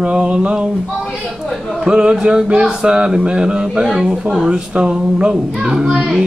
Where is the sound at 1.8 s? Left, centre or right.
Centre.